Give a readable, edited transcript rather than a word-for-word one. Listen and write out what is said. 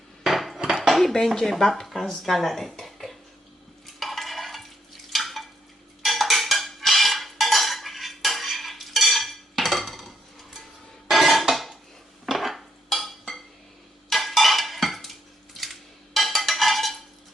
I będzie babka z galaretek.